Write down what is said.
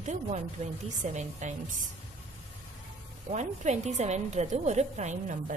127 times. 127ன்றது ஒரு prime number.